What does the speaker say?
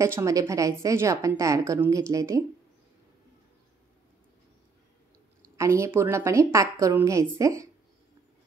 त्याच्यामध्ये भरायचं आहे जे आपण तयार करून घेतलं आहे ते, आणि हे पूर्णपणे पॅक करून घ्यायचे.